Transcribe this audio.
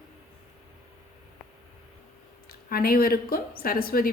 அனைவருக்கும் சரஸ்வதி.